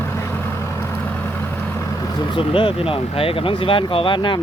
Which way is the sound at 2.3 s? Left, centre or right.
Left.